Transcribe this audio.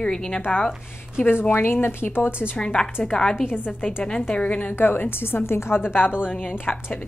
Reading about. He was warning the people to turn back to God because if they didn't, they were going to go into something called the Babylonian captivity.